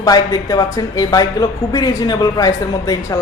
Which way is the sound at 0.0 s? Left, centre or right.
Centre.